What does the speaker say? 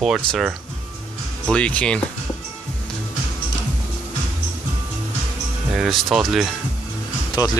Ports are leaking. It is totally, totally.